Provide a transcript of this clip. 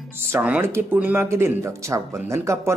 श्रावण के पूर्णिमा के दिन रक्षाबंधन का पर्व।